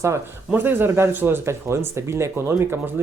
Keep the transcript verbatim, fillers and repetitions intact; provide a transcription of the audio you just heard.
Саме можливість заробляти всього за п'ять хвилин, стабільна економіка, можливість.